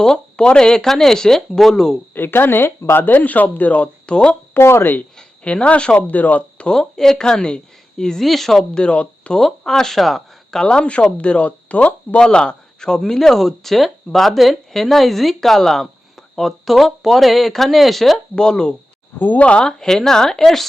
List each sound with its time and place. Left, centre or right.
0.0 s speech: centre
2.1 s speech: left
3.1 s speech: left
4.5 s speech: left
5.1 s speech: centre
6.7 s speech: centre
8.7 s speech: left
9.4 s speech: centre
10.6 s speech: centre
12.2 s a man's voice: centre
18.3 s speech: centre
19.2 s speech: left
19.5 s speech: centre